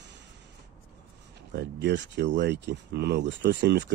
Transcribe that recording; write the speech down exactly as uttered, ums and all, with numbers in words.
Поддержки, лайки много. сто семьдесят.